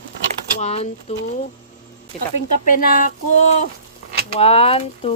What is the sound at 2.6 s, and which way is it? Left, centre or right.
Speech, left.